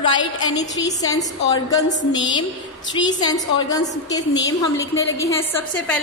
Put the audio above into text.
Write any three sense organs name. Three sense organs के name हम लिखने लगे हैं। सबसे पहला।